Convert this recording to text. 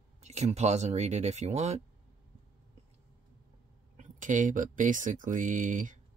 You can pause and read it if you want. Okay, but basically,